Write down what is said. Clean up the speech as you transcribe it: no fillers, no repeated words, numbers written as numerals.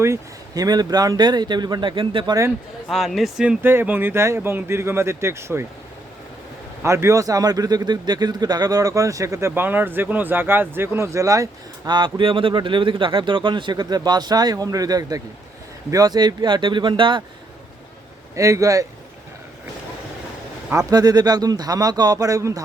হিমেল ব্র্যান্ডের এই টেবিল ফ্যানটা কিনতে পারেন আর নিশ্চিন্তে এবং নির্দ্বিধায় এবং দীর্ঘমেয়াদী টেকসই। আর ভিউয়ার্স, আমার ভিডিও দেখে যদি কেউ ঢাকায় অর্ডার করেন, সেক্ষেত্রে বাংলার যে কোনো জায়গায়, যে কোনো জেলায় কুরিয়ার মধ্যে ডেলিভারি থেকে ঢাকায় অর্ডার করেন, সেক্ষেত্রে বাসায় হোম ডেলিভারি থাকি। ভিউয়ার্স, এই টেবিল ফ্যানটা এই আপনাদের দেবে একদম ধামাকা অফার এবং।